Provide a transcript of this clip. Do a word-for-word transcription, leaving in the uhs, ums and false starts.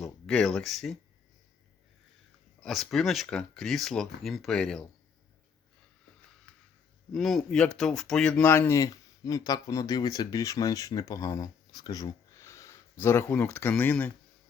Galaxy, а спиночка крісло Imperial. Ну, як то в поєднанні, ну так воно дивиться більш-менш непогано, скажу. За рахунок тканини.